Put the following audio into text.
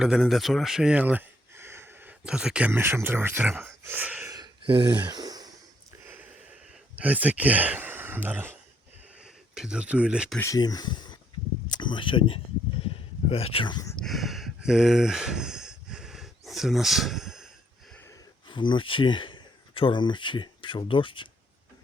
Де-не-де теж ще є, але то таке мишам треба ж треба. Ось таке. Зараз підготую десь посієм. Ми сьогодні вечором. Це у нас вночі, вчора вночі пішов дощ.